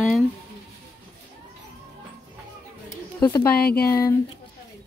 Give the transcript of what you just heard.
Who's the buy again?